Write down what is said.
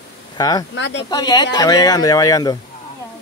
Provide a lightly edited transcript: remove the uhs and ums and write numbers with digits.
¿Ah? Más de 15 años. Ya va llegando, ya va llegando.